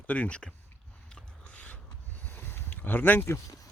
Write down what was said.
Корінчики. Гарненькі.